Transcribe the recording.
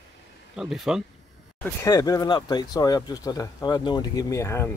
That'll be fun. Okay, a bit of an update. Sorry, I've had no one to give me a hand.